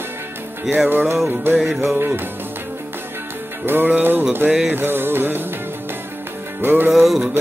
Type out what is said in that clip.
Yeah, roll over Beethoven. Roll over Beethoven. Roll over.